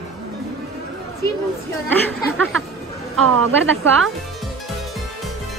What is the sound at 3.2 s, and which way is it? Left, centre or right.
Speech, right.